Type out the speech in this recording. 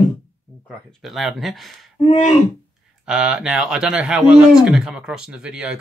Oh, crikey, it's a bit loud in here. Now, I don't know how well that's going to come across in the video.